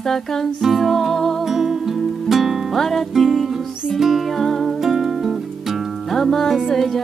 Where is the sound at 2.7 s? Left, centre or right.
Centre.